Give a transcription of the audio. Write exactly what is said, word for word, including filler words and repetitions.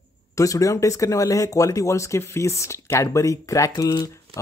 तो इस वीडियो में हम टेस्ट करने वाले हैं क्वालिटी वॉल्स के feast Cadbury crackle.